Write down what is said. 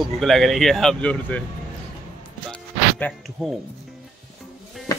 भूख लग रही है अब जोर से। Back to home.